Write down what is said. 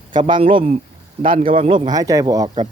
กะบังลม ดันกะบังลมก็หายใจบ่ออก ก็